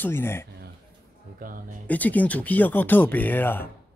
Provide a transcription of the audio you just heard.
水呢。欸，这间厝起犹够特别啦。